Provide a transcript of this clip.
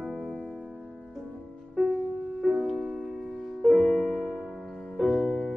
(no speech)